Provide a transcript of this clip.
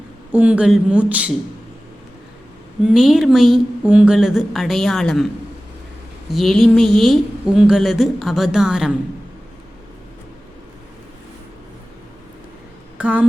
உங்கள் மூச்சு. நேர்மை உங்களது அடையாளம். எளிமையே உங்களது அவதாரம்.